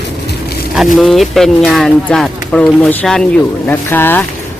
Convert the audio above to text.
อันนี้เป็นงานจัดโปรโมชั่นอยู่นะคะ